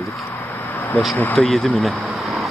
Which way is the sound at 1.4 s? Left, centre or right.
Left.